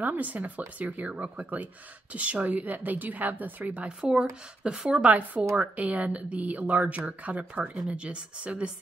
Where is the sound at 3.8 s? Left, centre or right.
Centre.